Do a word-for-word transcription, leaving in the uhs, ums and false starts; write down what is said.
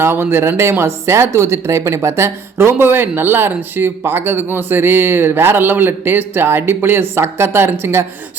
நான் வந்து ரெண்டையுமா சேர்த்து வச்சு ட்ரை பண்ணி பார்த்தேன். ரொம்பவே நல்லா இருந்துச்சு. பார்க்கறதுக்கும் சரி, வேற லெவலில் டேஸ்ட் அடிப்படையாக சக்கத்தாக இருந்துச்சுங்க.